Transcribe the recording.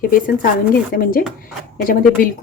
हे बेसन चाळून घ्यायचं, म्हणजे याच्यामध्ये बिलकुल.